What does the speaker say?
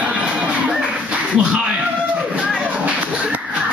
L'chaim.